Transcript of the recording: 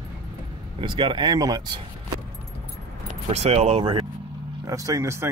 And it's got an ambulance for sale over here. I've seen this thing.